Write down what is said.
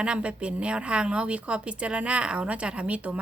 นำไปเป็นแนวทางเนาะวิเคราะห์พิจารณาเอาเนาะจ้ะถ้ามีตัว